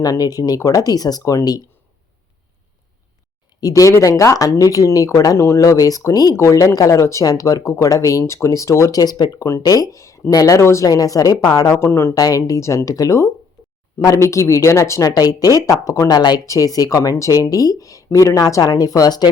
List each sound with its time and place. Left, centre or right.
0.0 s speech: left
3.6 s speech: left
11.8 s speech: left
12.1 s speech: left
12.5 s speech: left